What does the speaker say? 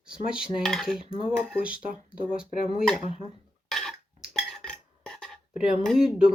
Смачненький. Нова почта до вас прямує. Ага. Прямують до.